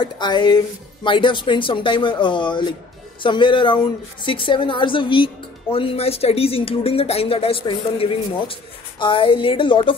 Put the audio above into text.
I might have spent some time, like somewhere around 6-7 hours a week on my studies, including the time that I spent on giving mocks. I laid a lot of